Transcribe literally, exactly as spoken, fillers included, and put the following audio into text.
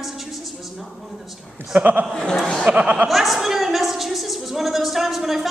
Massachusetts was not one of those times. Last winter in Massachusetts was one of those times when I found